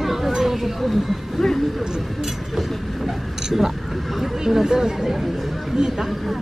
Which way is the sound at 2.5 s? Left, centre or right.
Centre.